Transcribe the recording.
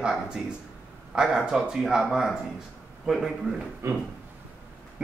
How your teeth. I gotta talk to you how mine is. Point blank period.